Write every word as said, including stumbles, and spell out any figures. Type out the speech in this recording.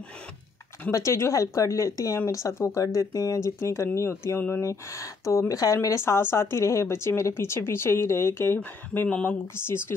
बच्चे जो हेल्प कर लेती हैं मेरे साथ वो कर देते हैं जितनी करनी होती है उन्होंने। तो खैर मेरे साथ साथ ही रहे बच्चे, मेरे पीछे पीछे ही रहे कि भाई मम्मा को किस चीज़ की।